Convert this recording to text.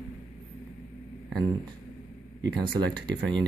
And you can select different